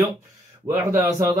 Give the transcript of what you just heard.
Waaxda.